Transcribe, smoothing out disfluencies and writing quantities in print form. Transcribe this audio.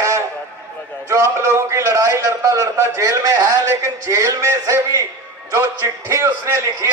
जो आप लोगों की लड़ाई लड़ता लड़ता जेल में है, लेकिन जेल में से भी जो चिट्ठी उसने लिखी।